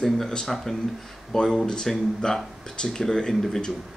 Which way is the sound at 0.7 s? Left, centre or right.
Centre.